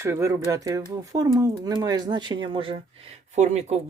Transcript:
Виробляти форму, немає значення, може в формі ковбаси.